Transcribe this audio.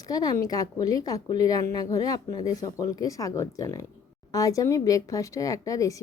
নমস্কার, আমি কাকলি, কাকলি রান্নাঘরে আপনাদের সকলকে স্বাগত জানাই। আজ আমি ব্রেকফাস্টের একটা রেসিপি।